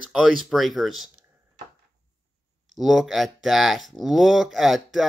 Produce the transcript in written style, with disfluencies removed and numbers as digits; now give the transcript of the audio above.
Icebreakers. Look at that. Look at that.